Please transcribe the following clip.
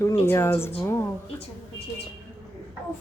নিয়ে আসবো।